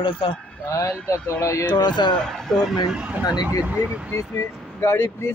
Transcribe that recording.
थोड़ा सा टूर्नामेंट बनाने के लिए भी प्लीज़ में गाड़ी प्लीज़।